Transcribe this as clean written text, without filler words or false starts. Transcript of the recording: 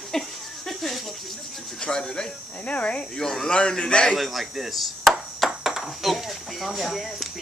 You can try today. I know, right? You gonna learn today. It might look like this. Oh. Calm down.